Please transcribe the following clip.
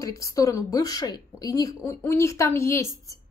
В сторону бывшей, у них там есть.